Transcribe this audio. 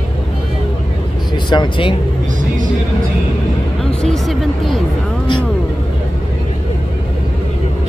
C-17? Oh, C-17. Oh.